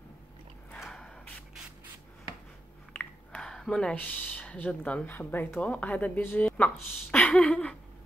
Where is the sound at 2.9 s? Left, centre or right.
Centre.